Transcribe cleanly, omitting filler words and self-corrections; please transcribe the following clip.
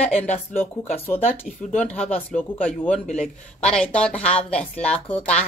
And a slow cooker, so that if you don't have a slow cooker, you won't be like, but I don't have the slow cooker.